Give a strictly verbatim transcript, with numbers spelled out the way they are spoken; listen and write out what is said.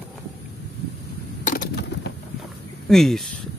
Wis.